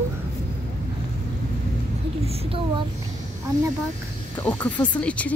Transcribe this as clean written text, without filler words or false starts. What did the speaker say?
Hayır, şu da var. Anne bak. O kafasını içeri.